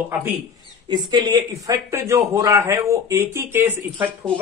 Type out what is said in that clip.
अभी इसके लिए इफेक्ट जो हो रहा है वो एक ही केस इफेक्ट होगा।